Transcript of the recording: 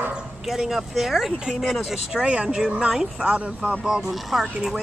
Getting up there, he came in as a stray on June 9th out of Baldwin Park, and he